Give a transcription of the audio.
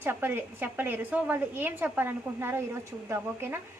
చెప్పలేరు. సో వాళ్ళు ఏం చెప్పాలనుకుంటున్నారో ఈరోజు చూద్దాం, ఓకేనా?